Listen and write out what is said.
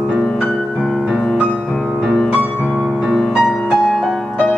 (no speech)